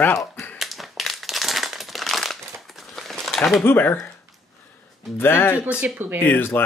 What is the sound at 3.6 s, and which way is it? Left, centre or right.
Speech, left.